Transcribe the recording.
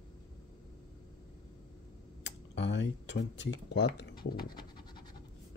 I-24.